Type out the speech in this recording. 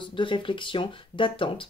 de réflexion, d'attente.